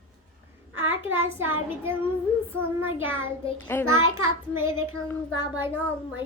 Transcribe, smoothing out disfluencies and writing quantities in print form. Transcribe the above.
Arkadaşlar, videomuzun sonuna geldik. Evet. Like atmayı ve kanalımıza abone olmayı.